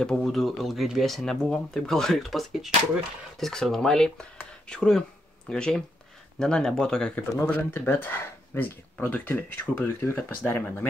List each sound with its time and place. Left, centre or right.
0.0 s speech: centre
7.4 s speech: left
9.9 s speech: left